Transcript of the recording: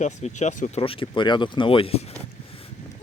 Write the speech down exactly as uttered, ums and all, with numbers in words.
Час від часу трошки порядок наводять.